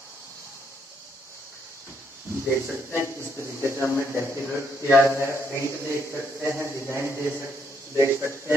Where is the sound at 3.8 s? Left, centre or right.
Left.